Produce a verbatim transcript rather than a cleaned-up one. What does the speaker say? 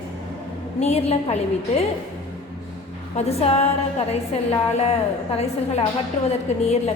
நீரில் கழுவிட்டு, மதுசார கரைசலால் கரைசல்களை அகற்றுவதற்கு நீரில்.